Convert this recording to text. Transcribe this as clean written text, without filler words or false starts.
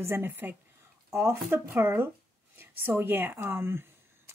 An effect of the pearl. So yeah,